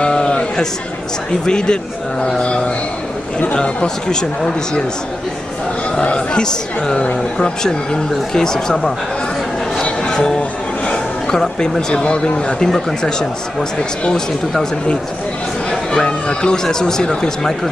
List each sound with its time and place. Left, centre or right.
0.0 s a sound: left
1.4 s speech: centre
5.9 s speech: left
9.8 s a sound: left
11.2 s speech: centre
14.5 s speech: centre